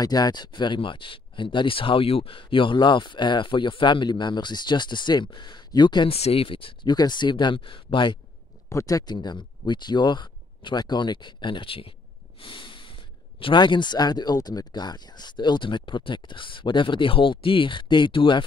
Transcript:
Dad very much. And that is how your love for your family members is just the same. You can save it. You can save them by protecting them with your draconic energy. Dragons are the ultimate guardians, the ultimate protectors. Whatever they hold dear, they do.